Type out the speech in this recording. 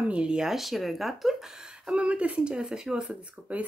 Familia și regatul. Am mai multe, sincer să fiu, o să descoperiți.